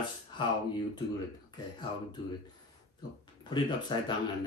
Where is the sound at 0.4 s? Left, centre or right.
Centre.